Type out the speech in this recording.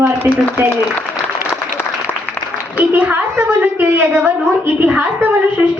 ಅರ್ಪಿಸುತ್ತೇನೆ. ಇತಿಹಾಸವನ್ನು ತಿಳಿಯದವನು ಇತಿಹಾಸವನ್ನು ಸೃಷ್ಟಿ.